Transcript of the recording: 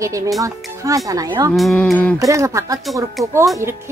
되면 상하잖아요. 그래서 바깥쪽으로 보고 이렇게.